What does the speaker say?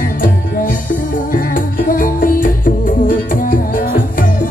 Datang kami ucapkan.